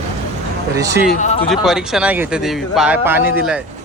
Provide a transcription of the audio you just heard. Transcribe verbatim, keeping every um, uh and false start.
ऋषी, तुझी परीक्षा नाही घेते देवी. पाय पाणी दिलाय.